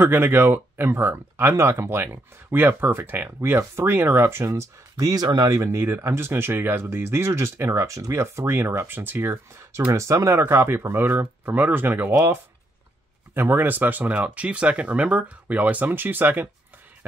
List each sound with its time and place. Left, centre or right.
0.0 s speech: right
4.9 s speech: right
5.6 s speech: right
9.9 s speech: right